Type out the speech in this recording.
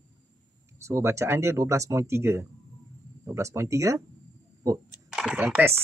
So bacaan dia 12.3. 12.3 volt. So kita akan test.